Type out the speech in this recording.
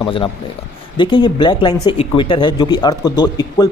समझना पड़ेगा। देखिए ये ब्लैक लाइन से इक्वेटर है जो कि अर्थ को दो इक्वल